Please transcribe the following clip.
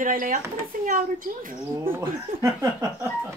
Lirayla yaptırırsın yavrucuğum. Oo.